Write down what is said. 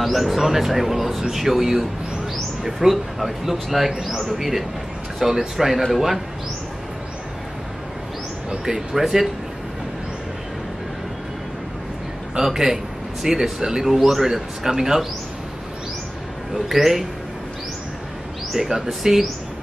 Lansones, I will also show you the fruit, how it looks like, and how to eat it. So let's try another one. Okay, press it. Okay, see, there's a little water that's coming out. Okay, take out the seed.